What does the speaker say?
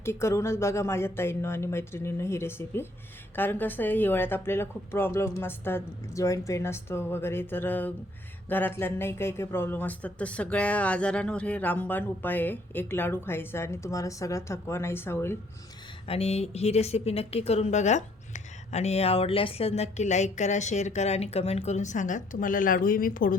की करूनच बघा माझ्या ताईंनो आणि मैत्रिणींनो ही रेसिपी. कारण कसं आहे, हिवाळ्यात आपल्याला खूप प्रॉब्लेम असतात, जॉईंट पेन असतो वगैरे, तर घरातल्यांनाही काही काही प्रॉब्लेम असतात. तर सगळ्या आजारांवर हे रामबाण उपाय आहे. एक लाडू खायचा आणि तुम्हाला सगळा थकवा नाहीसा होईल. आणि ही रेसिपी नक्की करून बघा आणि आवडले असल्यास नक्की लाईक करा, शेअर करा आणि कमेंट करून सांगा. तुम्हाला लाडूही मी फोडून.